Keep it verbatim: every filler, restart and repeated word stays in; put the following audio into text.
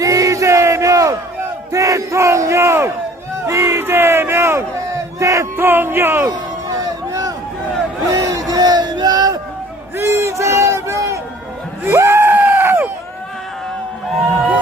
이재명 대통령! 이재명 대통령! 이재명! 이재명!